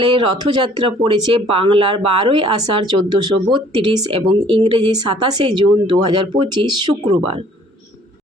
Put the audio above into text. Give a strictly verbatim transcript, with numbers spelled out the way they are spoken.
রথযাত্রা পড়েছে বাংলার বারোই আষাঢ় চোদ্দোশো বত্রিশ এবং ইংরেজি সাতাশে জুন দু হাজার পঁচিশ শুক্রবার।